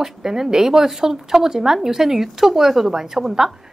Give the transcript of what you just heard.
싶을 때는 네이버에서 쳐보지만 요새는 유튜브에서도 많이 쳐본다?